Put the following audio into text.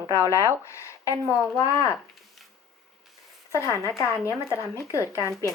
เราแล้ว แอนมองว่า สถานการณ์นี้มันจะทำให้เกิดการเปลี่ยน